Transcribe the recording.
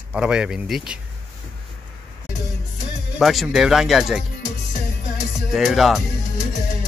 Arabaya bindik. Bak şimdi Devran gelecek. Devran.